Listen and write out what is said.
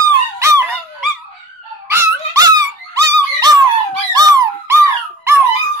(no speech)